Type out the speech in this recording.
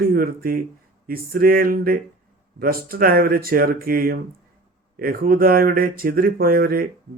ഉയർത്തി ഇസ്രായേലിന്റെ ഭ്രഷ്ടരായവരെ ചേർക്കുകയും യഹൂദായുടെ ചിതറിപ്പോയവരെ.